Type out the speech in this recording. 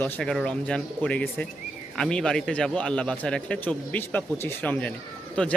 10-11 রমজান পড়ে গেছে। আমি বাড়িতে যাব আল্লাহ বাঁচায় রাখলে 24 বা 25 রমজানে। তো।